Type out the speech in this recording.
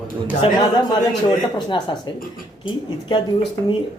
sir, माझा एक शेवटचा प्रश्न असा असेल की इतक्या दिवस तुम्ही